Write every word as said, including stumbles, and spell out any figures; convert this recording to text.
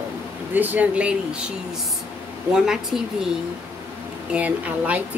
This young lady, she's on my T V, and I liked